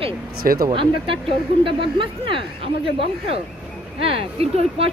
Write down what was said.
সে তো বটে। আমরা তার চোর গুন্ডা বদমাস না, আমাদের বংশ। হ্যাঁ, কিন্তু ওই।